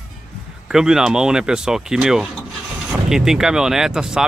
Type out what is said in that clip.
Câmbio na mão, né, pessoal? Que, meu, quem tem caminhoneta sabe.